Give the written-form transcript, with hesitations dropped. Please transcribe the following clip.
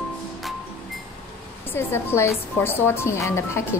This is a place for sorting and packaging.